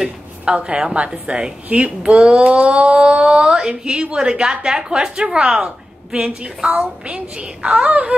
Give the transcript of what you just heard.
Okay, I'm about to say. Boy, if he would have got that question wrong. Benji, oh, Benji, oh.